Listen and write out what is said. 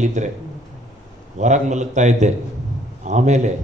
ಇದ್ದರೆ ಹೊರಗೆ ಮಲಗ್ತಾ ಇದ್ದೆ. ಆಮೇಲೆ.